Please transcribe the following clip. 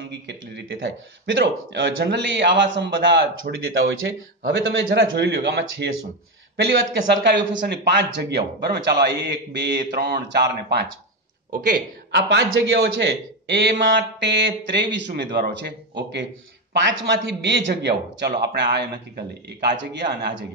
કેટલી રીતે થાય? મિત્રો, જનરલી આવા સમ બધા છોડી દેતા હોય છે. હવે તમે જરા જોઈ લ્યો કે આમાં છે શું. પહેલી વાત કે સરકારી ઓફિસરની 5 જગ્યાઓ, બરાબર? ચાલો, આ 1, 2, 3, 4 ને 5. ઓકે, આ 5 જગ્યાઓ છે એ માટે 23 ઉમેદવારો છે. ઓકે, 5માંથી 2 જગ્યાઓ, ચાલો આપણે આ નક્કી કરી લઈએ, એક આ જગ્યા અને આ જગ્યા.